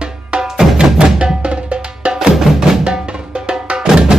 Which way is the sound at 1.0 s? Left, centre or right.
Right.